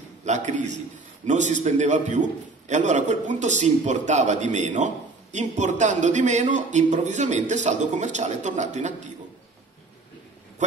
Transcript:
La crisi, non si spendeva più e allora a quel punto si importava di meno, importando di meno improvvisamente il saldo commerciale è tornato in attivo.